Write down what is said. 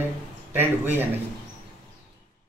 Trend हुए या नहीं।